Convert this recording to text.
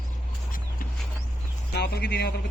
అవతలకి దీని అవతలకి.